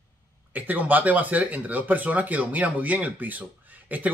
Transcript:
Este combate va a ser entre dos personas que dominan muy bien el piso. Este